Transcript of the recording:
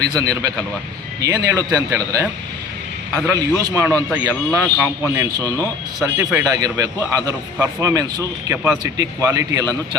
Reason ಇರಬೇಕಲ್ವ? ಏನು ಹೇಳುತ್ತೆ ಅಂತ ಹೇಳಿದ್ರೆ, ಅದರಲ್ಲಿ ಯೂಸ್ ಮಾಡುವಂಥ ಎಲ್ಲ ಕಾಂಪೋನೆಂಟ್ಸೂ ಸರ್ಟಿಫೈಡ್ ಆಗಿರಬೇಕು. ಅದರ performance, capacity, quality ಎಲ್ಲನೂ.